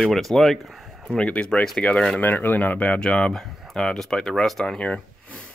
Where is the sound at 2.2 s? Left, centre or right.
Left; by 3.3 s centre.